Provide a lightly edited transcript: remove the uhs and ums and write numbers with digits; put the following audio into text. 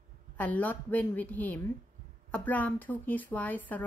And Lot went with him. Abram took his wife Sarai.